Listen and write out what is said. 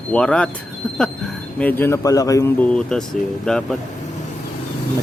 Warat! Medyo na pala kayong butas eh. Dapat.